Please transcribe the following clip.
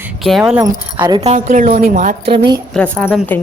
కేవలం అరిటాకులలోని మాత్రమే ప్రసాదం.